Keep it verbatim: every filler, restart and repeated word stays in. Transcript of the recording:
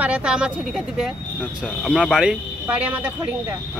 পারে তা আমার ছেলেকে দিবে। আচ্ছা, আপনার বাড়ি? বাড়ি আমাদের খড়িংদা।